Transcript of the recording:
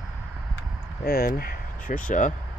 And Trisha.